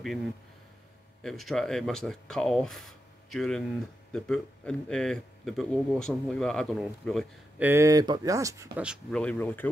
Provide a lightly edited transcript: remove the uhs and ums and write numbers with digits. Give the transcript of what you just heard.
Been, it must have cut off during the boot and the boot logo or something like that. I don't know really. But yeah, that's really, really cool.